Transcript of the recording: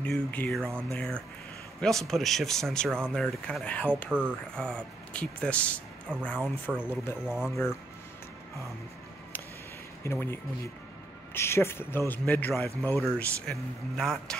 New gear on there. We also put a shift sensor on there to kind of help her keep this around for a little bit longer. You know, when you shift those mid-drive motors and not